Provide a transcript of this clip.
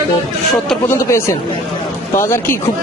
70 পর্যন্ত পেয়েছেন। বাজার কি খুব